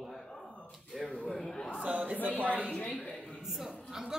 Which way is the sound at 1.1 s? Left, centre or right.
Left.